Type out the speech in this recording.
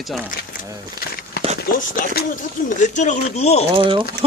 있잖아. 너씨 나 때문에 탔으면 냈잖아 그래도. 어요?